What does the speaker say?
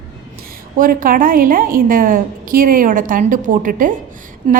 ஒரு கடாயில் இந்த கீரையோட தண்டு போட்டுட்டு.